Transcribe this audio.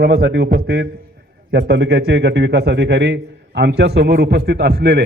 कार्यक्रमासाठी उपस्थित या तालुक्याचे गटविकास अधिकारी, आमच्या समोर उपस्थित असलेले.